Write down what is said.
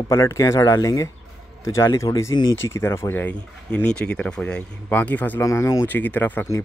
पलट के ऐसा डालेंगे तो जाली थोड़ी सी नीचे की तरफ हो जाएगी, ये नीचे की तरफ हो जाएगी। बाकी फसलों में हमें ऊंचे की तरफ रखनी।